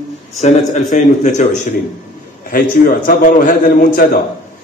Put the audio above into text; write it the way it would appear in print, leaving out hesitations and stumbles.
سنة 2023، حيث يعتبر هذا المنتدى.